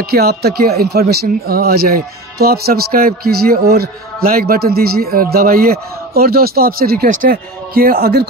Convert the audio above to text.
कि आप तक ये इन्फॉर्मेशन आ जाए। तो आप सब्सक्राइब कीजिए और लाइक बटन दीजिए, दबाइए। और दोस्तों आपसे रिक्वेस्ट है कि अगर।